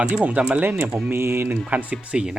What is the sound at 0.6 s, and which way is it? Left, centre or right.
Speech, right.